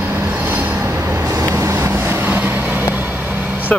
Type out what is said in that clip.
So